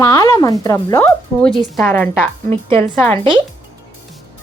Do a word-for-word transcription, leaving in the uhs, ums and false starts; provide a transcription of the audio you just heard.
మాల మంత్రంలో పూజిస్తారంట. మీకు తెలుసా అండి?